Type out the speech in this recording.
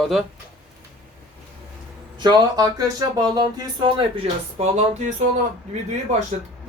Arada. Şu an arkadaşlar bağlantıyı sonra yapacağız. Bağlantıyı sonra videoyu başlat.